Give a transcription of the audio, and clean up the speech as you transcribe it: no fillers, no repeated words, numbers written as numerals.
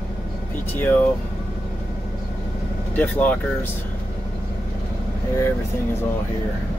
PTO, diff lockers, everything is all here.